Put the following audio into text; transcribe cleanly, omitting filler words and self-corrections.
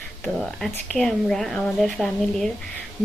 তো আজকে আমরা আমাদের ফ্যামিলির।